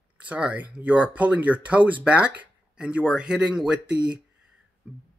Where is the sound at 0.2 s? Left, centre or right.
Centre.